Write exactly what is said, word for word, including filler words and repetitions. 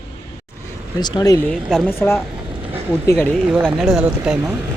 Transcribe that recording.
Friends, ನೋಡಿ ಇಲ್ಲಿ ಧರ್ಮಸ್ಥಳ ಉಡುಪಿ ಗಾಡಿ ಇವಾಗ ಹನ್ನೆರಡು ನಲ್ವತ್ತು ಟೈಮು.